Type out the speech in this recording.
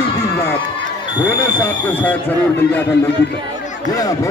बात, बोनस आपको शायद जरूर मिल गया था, लेकिन जी हाँ।